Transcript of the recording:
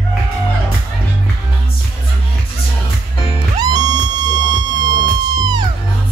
(no speech)